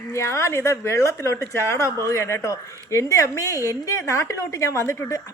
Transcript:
ഞാനിത് വെള്ളത്തിലോട്ട് ചാടാൻ പോവുകയാണ് കേട്ടോ. എന്റെ അമ്മയെ, എന്റെ നാട്ടിലോട്ട് ഞാൻ വന്നിട്ടുണ്ട്.